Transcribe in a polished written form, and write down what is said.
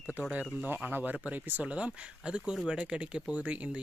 குழப்பத்தோடு இருந்தோம். ஆனால் வரப்போகிற எபிசோடில் தான் அதுக்கு ஒரு விடை கிடைக்க போகுது. இந்த